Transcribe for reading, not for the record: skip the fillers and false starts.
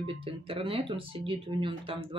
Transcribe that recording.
Любит интернет, он сидит в нем там.